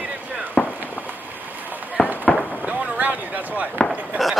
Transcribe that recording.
No one around you, that's why.